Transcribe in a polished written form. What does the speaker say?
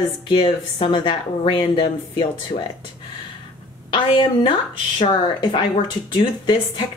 Give some of that random feel to it. I am not sure if I were to do this technique.